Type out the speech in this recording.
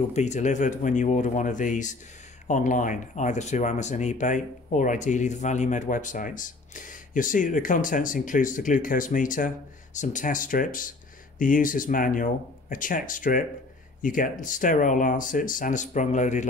Will be delivered when you order one of these online, either through Amazon, eBay, or ideally the ValuMed websites. You'll see that the contents includes the glucose meter, some test strips, the user's manual, a check strip, you get sterile lancets and a sprung-loaded